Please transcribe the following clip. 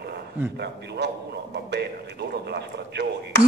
Strappi l'1-1, va bene, al ritorno te la stragiochi.